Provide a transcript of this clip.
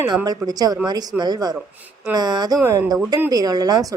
நம்மள் பிடிச்ச ஒரு மாதிரி ஸ்மெல் வரும். அதுவும் இந்த உட்டன் பீரோலலாம்.